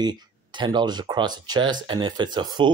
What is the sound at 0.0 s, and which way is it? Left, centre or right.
Speech, centre.